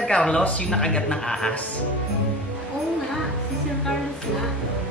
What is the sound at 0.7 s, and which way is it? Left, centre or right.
Speech, centre.